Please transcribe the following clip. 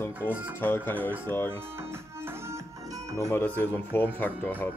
So ein großes Teil, kann ich euch sagen. Nur mal, dass ihr so einen Formfaktor habt.